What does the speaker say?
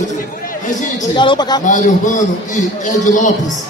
É gente, Mário Urbano e Ed Lopes.